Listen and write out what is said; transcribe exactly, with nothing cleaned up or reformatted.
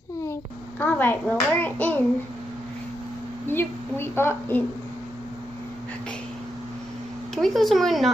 Thanks. All right, well, we're in. Yep, we are in. Okay. Can we go somewhere not?